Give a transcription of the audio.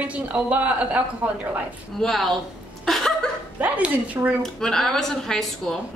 Drinking a lot of alcohol in your life? Well, that isn't true. When I was in high school,